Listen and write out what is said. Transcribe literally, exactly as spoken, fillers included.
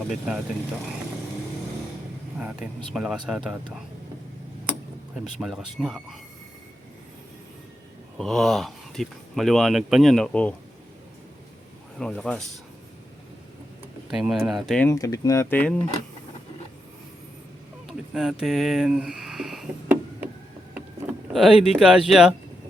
Kabit natin to. Natin, mas malakas ata to. Ay, mas malakas nga. Oh, di, maliwanag pa niya, no? Oh. Pero lakas. Tayo muna natin. Kabit natin. Kabit natin. Ay, di kasya.